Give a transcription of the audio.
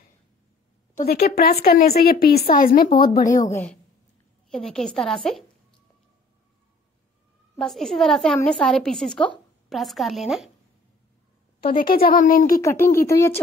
तो देखिए प्रेस करने से ये पीस साइज में बहुत बड़े हो गए हैं। ये देखिए इस तरह से, बस इसी तरह से हमने सारे पीसेस को प्रेस कर लेना है। तो देखिए जब हमने इनकी कटिंग की तो ये